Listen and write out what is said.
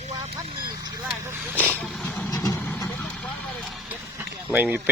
ไม่มี